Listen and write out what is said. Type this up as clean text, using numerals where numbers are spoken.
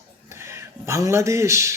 Bangladesh.